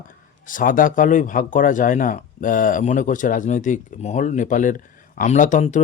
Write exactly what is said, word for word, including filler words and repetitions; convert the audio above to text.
সাদা কালোয় ভাগ করা যায় না মনে করছে রাজনৈতিক মহল। নেপালের আমলাতন্ত্র।